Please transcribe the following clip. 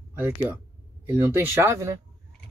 Olha aqui, ó. Ele não tem chave, né?